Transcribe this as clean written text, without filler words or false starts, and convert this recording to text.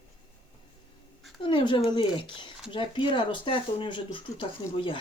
Вони вже великі. Вже піра росте, то вони вже дощу так не бояться.